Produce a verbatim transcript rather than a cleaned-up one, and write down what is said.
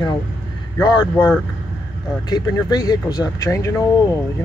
You know, yard work, uh, keeping your vehicles up, changing oil, you